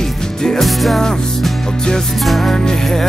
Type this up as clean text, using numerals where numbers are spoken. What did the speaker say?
The distance, or just turn your head.